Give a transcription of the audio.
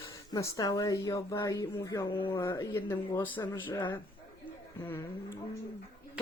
Na stałe i obaj mówią jednym głosem, że